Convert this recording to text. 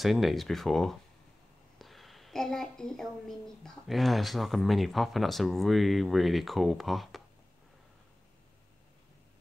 Seen these before. They're like little mini pops. Yeah, it's like a mini pop, and that's a really, really cool pop.